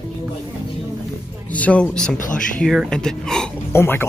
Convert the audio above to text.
So, some plush here, and then, oh my god.